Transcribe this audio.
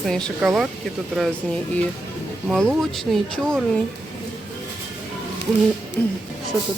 Шоколадки тут разные, и молочный, и черный. Що тут?